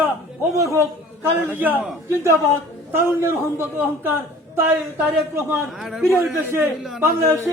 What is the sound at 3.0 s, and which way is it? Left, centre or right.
A man's voice, right.